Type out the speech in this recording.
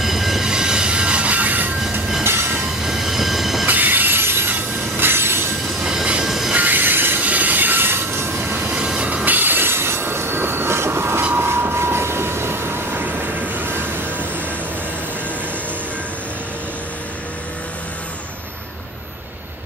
(no speech)